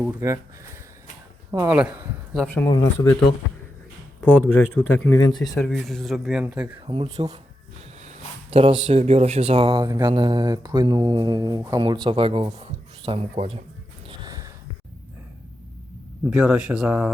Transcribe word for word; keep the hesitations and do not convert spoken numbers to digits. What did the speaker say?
Urwie. No ale zawsze można sobie to podgrzeć. Tu taki mniej więcej serwis już zrobiłem tych hamulców. Teraz biorę się za wymianę płynu hamulcowego w całym układzie. Biorę się za